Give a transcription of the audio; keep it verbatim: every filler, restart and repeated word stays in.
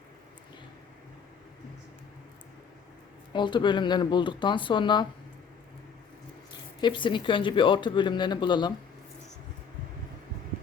Orta bölümlerini bulduktan sonra hepsini ilk önce bir orta bölümlerini bulalım.